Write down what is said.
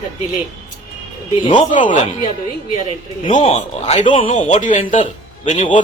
The delay. No problem. What we are doing, we are entering. No, I don't know what you enter when you go.